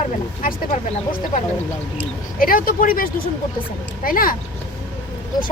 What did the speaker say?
পারবে না, আসতে পারবে না, বসতে পারবে না। এটাও তো পরিবেশ দূষণ করতেছেন, তাই না? তো।